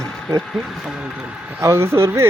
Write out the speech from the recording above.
আমাকে চড়বি?